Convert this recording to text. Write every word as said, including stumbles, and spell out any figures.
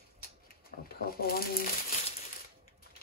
Or purple, I mean.